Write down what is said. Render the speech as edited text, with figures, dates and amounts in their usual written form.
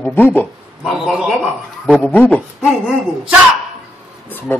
Booba. Baba Booba. Booba. Boo boo boo. Stop!